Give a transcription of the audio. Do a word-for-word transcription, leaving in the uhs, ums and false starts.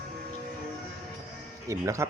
อิ่มแล้วครับ